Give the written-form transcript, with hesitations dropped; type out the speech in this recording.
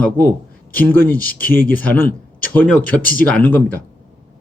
하고 김건희 기획이사는 전혀 겹치지가 않는 겁니다.